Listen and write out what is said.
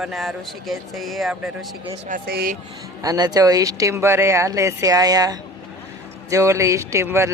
અને આ ઋષિકેશ છે, એ આપણે ઋષિકેશમાં છે. અને જો સ્ટીમર એ હાલે છે આયા, જો ઓલી સ્ટીમર.